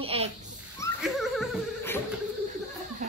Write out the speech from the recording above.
X.